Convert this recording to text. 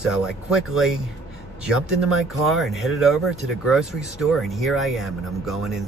So I quickly jumped into my car and headed over to the grocery store, and here I am, and I'm going in.